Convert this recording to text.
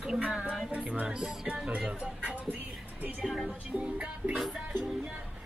きます。いきます。どうぞ。